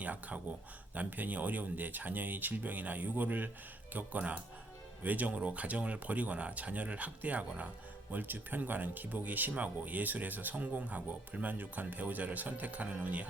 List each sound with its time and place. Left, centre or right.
0.0 s speech: right